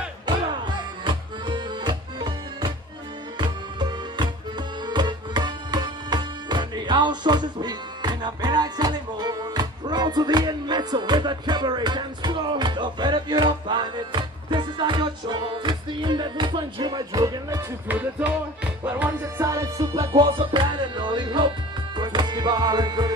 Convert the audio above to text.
When the owl shows his beak in the midnight alley moon, Roll to the end metal with a cabaret dance floor. Don't bet if you don't find it, this is not your chore. It's the end that will find you, my drug, and let you through the door. But once it's silent, super walls are bad and only hope for whiskey bar and.